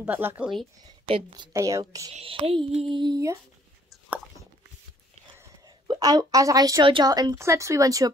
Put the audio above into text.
But luckily, it's a-okay. As I showed y'all in clips, we went to a